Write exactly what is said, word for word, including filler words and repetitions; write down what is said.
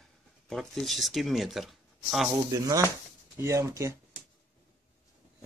Практически метр. А глубина ямки.